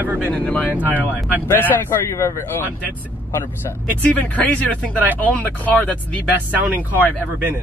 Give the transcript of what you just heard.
Ever been in my entire life. I'm best sounding car you've ever owned. I'm dead 100%. It's even crazier to think that I own the car that's the best sounding car I've ever been in.